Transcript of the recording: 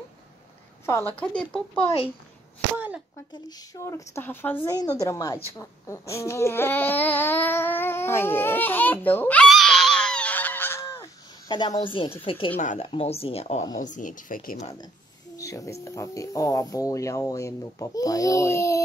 Fala, cadê papai? Fala, com aquele choro que tu tava fazendo, dramático. Ai, é, já mudou? Cadê a mãozinha que foi queimada? Mãozinha, ó, a mãozinha que foi queimada. Deixa eu ver se dá pra ver. Ó, a bolha, olha, meu papai, olha.